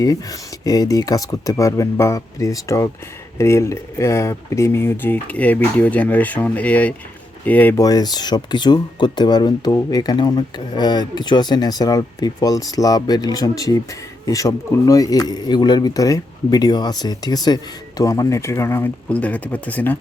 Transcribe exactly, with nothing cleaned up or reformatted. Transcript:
AI দিয়ে কাজ করতে পারবেন বা free stock, real, free music, A I video generation, A I A I voice সব কিছু করতে পারবেন। তো এখানে অনেক কিছু আছে, ন্যাচারাল পিপলস, লাভ, রিলেশনশিপ, এই সবগুলো এগুলোর ভিতরে ভিডিও আছে, ঠিক আছে? তো আমার নেটের কারণে আমি ফুল দেখাতে পারতেছি না।